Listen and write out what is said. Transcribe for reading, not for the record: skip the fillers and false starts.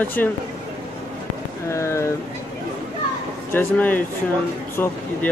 Lakin gəzmək üçün çox ideal.